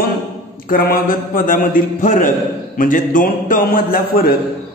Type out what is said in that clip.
क्रमागत पदामधील फरक म्हणजे दोन टर्म मधला फरक.